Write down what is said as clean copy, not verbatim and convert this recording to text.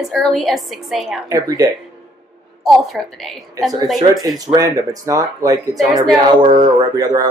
As early as 6 a.m. Every day. All throughout the day. It's random. It's not like it's on every hour or every other hour.